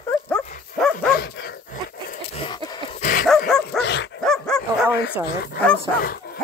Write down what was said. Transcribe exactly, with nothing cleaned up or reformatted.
Oh, oh, I'm sorry. I'm sorry.